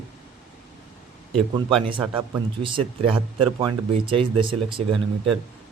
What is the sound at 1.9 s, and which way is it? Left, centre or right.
Speech, centre.